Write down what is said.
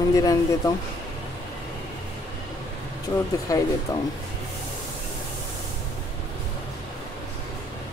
रहने देता हूँ, चलो दिखाई देता हूँ।